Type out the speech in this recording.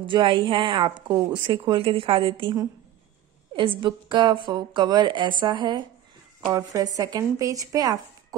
जो आई है आपको उसे खोल के दिखा देती हूँ। इस बुक का कवर ऐसा है और फिर सेकंड पेज पे आपको।